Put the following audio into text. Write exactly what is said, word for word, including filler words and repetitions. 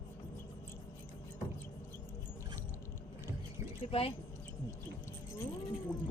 ขึ้นไป